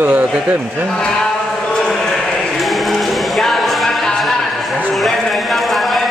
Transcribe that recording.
Té temps, eh?